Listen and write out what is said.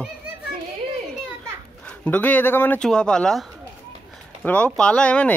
डुगी ये देखो मैंने चूहा पाला। अरे बाबू पाला है मैंने।